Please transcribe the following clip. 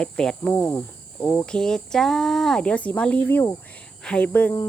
8 โมง โอเคจ้า เดี๋ยวสิมารีวิวให้เบิ่ง